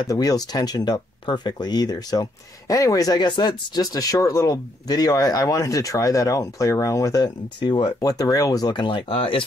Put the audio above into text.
The wheels tensioned up perfectly either. So anyways, I guess that's just a short little video. I wanted to try that out and play around with it and see what the rail was looking like. As